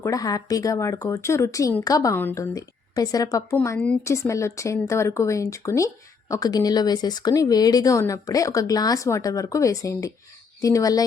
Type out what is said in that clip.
కూడా హ్యాపీగా వాడుకోవచ్చు, రుచి ఇంకా బాగుంటుంది. పెసరపప్పు మంచి స్మెల్ వచ్చేంత వరకు వేయించుకుని ఒక గిన్నెలో వేసేసుకుని వేడిగా ఉన్నప్పుడే ఒక గ్లాస్ వాటర్ వరకు వేసేయండి. దీనివల్ల